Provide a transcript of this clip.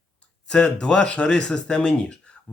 Це два шари системи ніж.